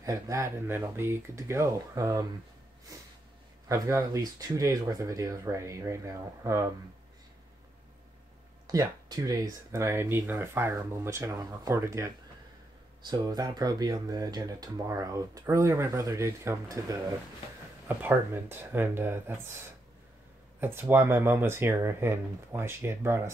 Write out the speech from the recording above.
Edit that, and then I'll be good to go. I've got at least 2 days worth of videos ready right now. Yeah, 2 days. Then I need another Fire Emblem, which I don't have recorded yet. So that'll probably be on the agenda tomorrow. Earlier, my brother did come to the apartment, and that's why my mom was here and why she had brought us.